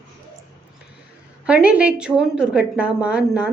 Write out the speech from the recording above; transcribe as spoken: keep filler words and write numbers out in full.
હરણી lake zone દુર્ઘટનામાં નાના.